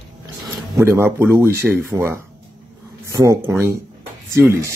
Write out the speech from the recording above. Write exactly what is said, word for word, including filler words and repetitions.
Mo dẹ̀ máa polówó iṣẹ́ yìí fún wa, fún ọkùnrin tí ò lè.